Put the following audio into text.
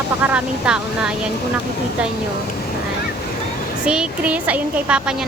Napakaraming tao na, ayan, kung nakikita nyo. Ayan. Si Chris, ayun kay papa niya.